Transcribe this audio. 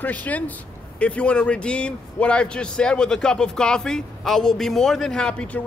Christians, if you want to redeem what I've just said with a cup of coffee, I will be more than happy to.